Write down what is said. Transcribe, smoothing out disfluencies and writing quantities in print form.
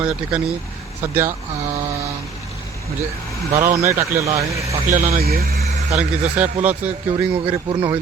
या ठिकाणी सध्या म्हणजे भरावा नाही टाकलेला आहे, टाकलेला नाही आहे, कारण की जसं या पुलाचं क्युरिंग वगैरे पूर्ण होईल.